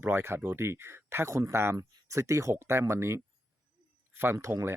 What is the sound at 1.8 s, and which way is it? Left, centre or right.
Speech, right.